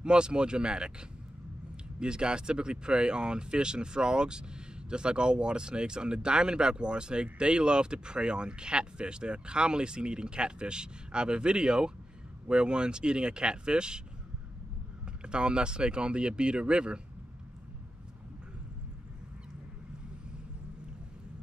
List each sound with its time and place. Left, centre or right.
0.0 s speech: right
2.0 s speech: right
15.2 s speech: right